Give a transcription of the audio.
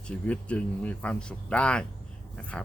ชีวิตจึงมีความสุขได้นะครับ